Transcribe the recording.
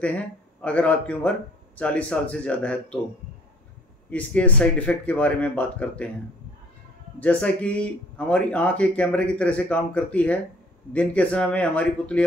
हैं अगर आपकी उम्र 40 साल से ज़्यादा है तो। इसके साइड इफ़ेक्ट के बारे में बात करते हैं। जैसा कि हमारी आंख एक कैमरे की तरह से काम करती है, दिन के समय में हमारी पुतली।